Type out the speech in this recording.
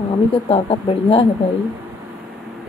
मामी का ताकत बढ़िया है भाई।